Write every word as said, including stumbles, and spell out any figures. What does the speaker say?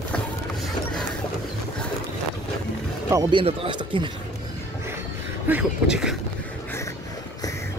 Estamos viendo todo esto aquí, miren. Ay, puchica.